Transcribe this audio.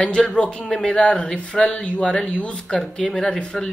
angel broking में मेरा referral URL use करके मेरा रेफरल